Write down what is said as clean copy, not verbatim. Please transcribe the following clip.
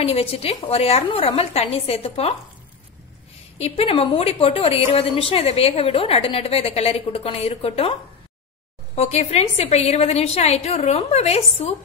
பண்ணி வச்சுட்டு ஒரு 200 ml தண்ணி சேர்த்துப்போம். இப்போ நம்ம மூடி போட்டு ஒரு 20 நிமிஷம் இதை வேக விடுவோம். நடு நடுவே இதை கிளறி கொடுக்கணும், இருக்கட்டும். ஓகே ஃப்ரெண்ட்ஸ், இப்போ 20 நிமிஷம் ஆயிட்டு ரொம்பவே சூப்பர்.